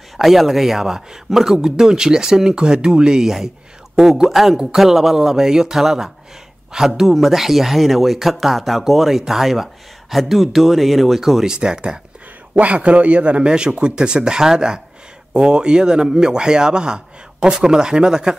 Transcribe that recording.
Ayaa laga yaabaa. Marka guddoon jilicsan ninku hadduu leeyahay oo go-aanku ka labalabeeyo talada, hadduu madax yahayna way ka qaadaa gooray tahayba, hadduu doonayana way ka hor istaagtaa. Waxaa kaloo iyadana meesha kuta saddexaad ah oo iyadana waxyaabaha qofka madaxnimada ka.